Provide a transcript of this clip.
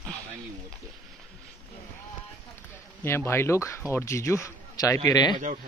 ये भाई लोग और जीजू चाय पी रहे हैं।